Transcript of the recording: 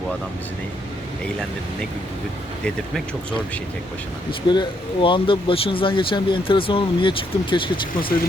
Bu adam bizi ne eğlendirdi, ne güldürdü dedirtmek çok zor bir şey tek başına. Hiç böyle o anda başınızdan geçen bir enteresan oldu mu? Niye çıktım, keşke çıkmasaydım.